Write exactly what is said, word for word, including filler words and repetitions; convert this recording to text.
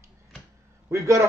We've got a